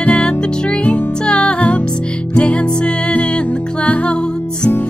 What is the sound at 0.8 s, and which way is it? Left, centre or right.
Music, left.